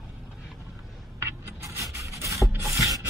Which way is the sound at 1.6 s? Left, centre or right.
Right.